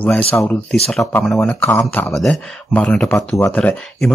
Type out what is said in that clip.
වයස අවුරුදු 38ක් පමණ වන කාන්තාවද මරණයට පත් වූ අතර එම